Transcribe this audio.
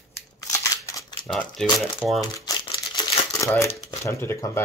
Not doing it for him. Attempted to come back.